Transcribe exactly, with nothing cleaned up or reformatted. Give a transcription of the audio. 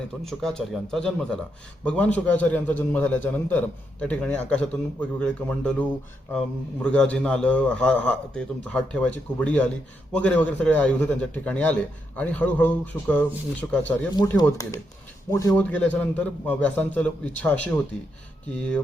इथून शुकाचार्यांचा जन्म झाला. भगवान शुकाचार्यांचा जन्म झाल्याच्या नंतर त्या ठिकाणी आकाशातून वेगवेगळे कमंडलू, अम, मृगाजीन आलं, हा हा ते तुमचं हात ठेवायची कुबडी आली वगैरे वगैरे सगळे आयुध त्यांच्या ठिकाणी आले आणि हळूहळू शुक शुकाचार्य मोठे होत गेले. मोठे होत गेल्याच्या नंतर व्यासांचं इच्छा अशी होती की.